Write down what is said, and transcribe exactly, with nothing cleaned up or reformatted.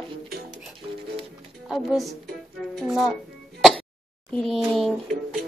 I was not eating.